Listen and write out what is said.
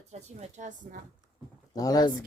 Tracimy czas na No ale.